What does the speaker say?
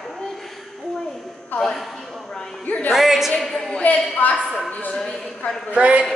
Good boy. Thank you, Orion. You're done. Great. You did awesome. You should be incredibly Great.